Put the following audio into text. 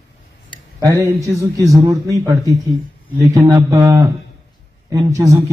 पहले इन चीज़ों की ज़रूरत नहीं पड़ती थी, लेकिन अब इन चीज़ों की।